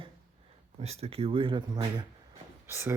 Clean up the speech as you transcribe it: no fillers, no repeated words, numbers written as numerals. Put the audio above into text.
Ось такий вигляд має все.